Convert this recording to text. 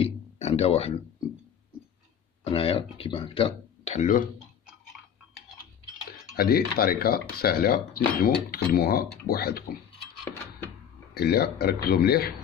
عندها واحد هنايا كيما هكذا تحلوه. هذه طريقة سهلة تنجمو تخدموها بوحدكم، الا ركزوا مليح.